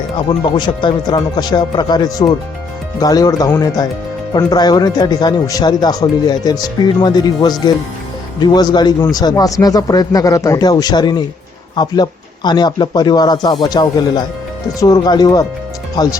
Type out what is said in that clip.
आपण बघू शकता मित्रांनो, कशा प्रकारे चोर गाडीवर धावून येत आहे, पण ड्रायव्हरने त्या ठिकाणी हुशारी दाखवलेली आहे. त्या स्पीडमध्ये reverse gear, reverse गाडी घेऊन वाचण्याचा प्रयत्न करत आहे. मोठ्या हुशारीने आपल्या आणि आपल्या परिवाराचा बचाव केलेला आहे. ते चोर गाडीवर फालची.